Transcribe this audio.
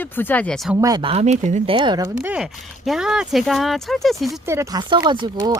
부자재 정말 마음에 드는데요, 여러분들. 야, 제가 철제 지주대를 다 써가지고.